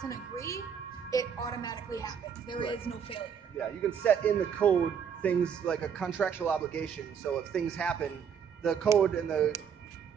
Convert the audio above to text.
Agree, it automatically happens. There is no failure. Yeah, you can set in the code things like a contractual obligation. So if things happen, the code and the